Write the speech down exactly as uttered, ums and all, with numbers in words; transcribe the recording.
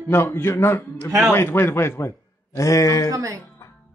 No, you no. Help. Wait, wait, wait, wait. Uh, I'm coming.